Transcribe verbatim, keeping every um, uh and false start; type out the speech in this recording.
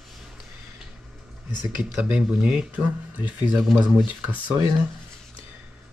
Esse aqui tá bem bonito. Eu fiz algumas modificações, né?